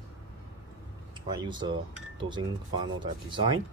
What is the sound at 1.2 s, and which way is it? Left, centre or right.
Speech, centre.